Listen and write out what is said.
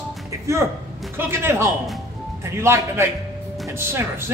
If you're cooking at home and you like to make and simmer.